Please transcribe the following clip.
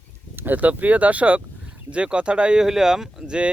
তো প্রিয় দর্শক, যে কথাটাই হইলাম যে।